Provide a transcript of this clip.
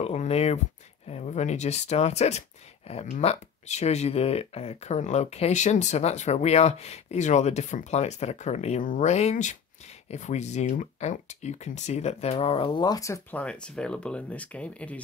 Total noob. We've only just started. Map shows you the current location, so that's where we are. These are all the different planets that are currently in range. If we zoom out, you can see that there are a lot of planets available in this game. It is